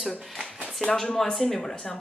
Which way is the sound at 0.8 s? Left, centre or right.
Centre.